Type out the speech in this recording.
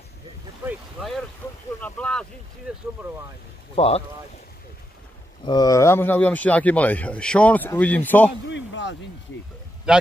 Že prej Slayer skončil na blázinci ze Somrování. Fakt? Já možná udělám ještě nějaký malý short, uvidím co. Na druhým blázinci.